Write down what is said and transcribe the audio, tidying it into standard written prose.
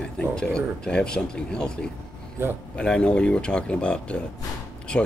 I think, to have something healthy. Yeah. But I know you were talking about soy.